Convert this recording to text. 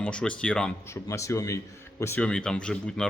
о 6 ранку, щоб на 7, о 7 там вже бути на.